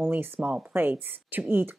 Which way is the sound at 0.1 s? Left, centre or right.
Right.